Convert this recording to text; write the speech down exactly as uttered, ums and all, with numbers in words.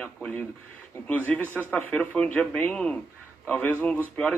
Acolhido. Inclusive, sexta-feira foi um dia bem, talvez um dos piores.